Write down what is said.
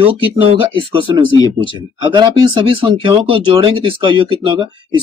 योग कितना होगा, इस क्वेश्चन में से ये पूछेंगे। अगर आप इन सभी संख्याओं को जोड़ेंगे तो इसका योग कितना होगा, इस